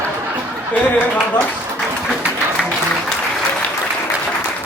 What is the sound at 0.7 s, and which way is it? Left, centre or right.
Speech, left.